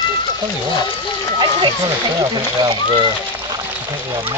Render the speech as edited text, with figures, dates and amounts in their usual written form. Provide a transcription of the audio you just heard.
Tell you what, I was going to say, I think they have.